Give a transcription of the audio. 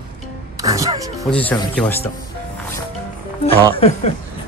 おじいちゃんが来ました。あ。